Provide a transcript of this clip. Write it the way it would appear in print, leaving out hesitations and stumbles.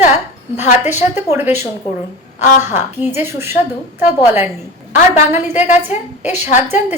ভাতের সাথে পরিবেশন করুন। আহা, কি যে সুস্বাদু তা বলার নেই। আর বাঙালিদের কাছে এর স্বাদ জানতে।